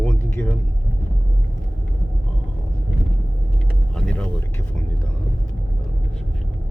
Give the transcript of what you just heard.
좋은 길은 아니라고 이렇게 봅니다. 그래서 지금.